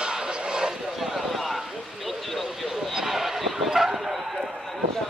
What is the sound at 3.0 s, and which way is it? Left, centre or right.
Vehicle, centre.